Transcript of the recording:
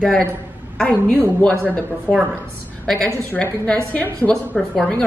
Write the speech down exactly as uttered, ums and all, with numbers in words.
That I knew was at the performance. Like, I just recognized him. He wasn't performing.